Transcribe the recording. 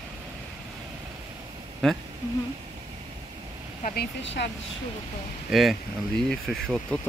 Né? Uhum. Tá bem fechado de chuva, pô. É, ali fechou totalmente.